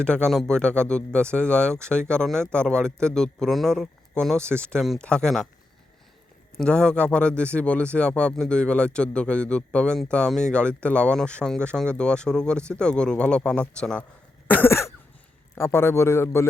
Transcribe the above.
টাকা 90 টাকা দুধ বেচে। যাই হোক, সেই কারণে তার বাড়িতে দুধ পুরনোর কোনো সিস্টেম থাকে না। যাই হোক, আপারে দিছি, বলেছি আপা আপনি দুই বেলায় 14 কেজি দুধ পাবেন। তা আমি গাড়িতে লাগানোর সঙ্গে সঙ্গে দোয়া শুরু করেছি, তো গরু ভালো পানাচ্ছে না। আপারে বলে।